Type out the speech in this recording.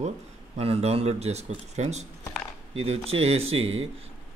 మనం డౌన్లోడ్ చేసుకోవచ్చు ఫ్రెండ్స్. ఇది వచ్చేసి.